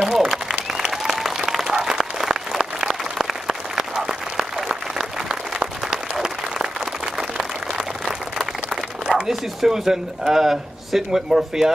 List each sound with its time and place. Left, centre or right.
0.0 s applause: centre
0.3 s applause: centre
7.2 s a sound: centre
9.3 s speech: centre